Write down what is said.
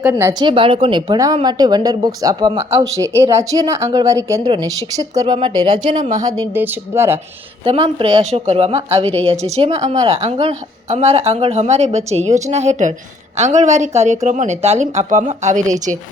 ના જે બાળકોને ભણાવવા માટે વન્ડર બોક્સ આપવામાં આવશે એ રાજ્યના આંગણવાડી કેન્દ્રોને શિક્ષિત કરવા માટે રાજ્યના મહાનિર્દેશક દ્વારા તમામ પ્રયાસો કરવામાં આવી રહ્યા છે. જેમાં અમારા આંગણ હમારે બચ્ચે યોજના હેઠળ આંગણવાડી કાર્યક્રમોને તાલીમ આપવામાં આવી રહી છે.